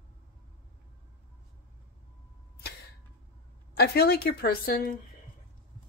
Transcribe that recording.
I feel like your person